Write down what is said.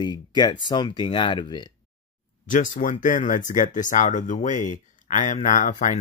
get something out of it. Just one thing, let's get this out of the way. I am not a